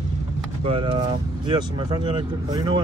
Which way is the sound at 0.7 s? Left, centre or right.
Centre.